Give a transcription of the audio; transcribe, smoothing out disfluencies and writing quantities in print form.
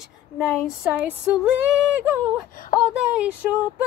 Nem sei se ligo ou deixo.